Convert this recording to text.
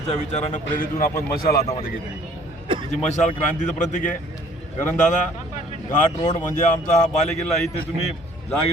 विचारानं प्रेरित होऊन आपण मशाल हातामध्ये घेतली. ही जी मशाल क्रांतीचं प्रतीक आहे. कारण दादा, घाट रोड म्हणजे आमचा हा बालेकिल्ला. इथे तुम्ही जागी.